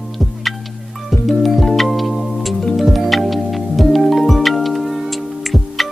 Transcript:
(no speech)